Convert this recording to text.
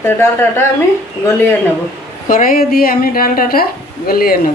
তো ডালটাটা আমি গলিয়ে নেব। কড়াইয়ে দিয়ে আমি ডালটাটা গলিয়ে নেব।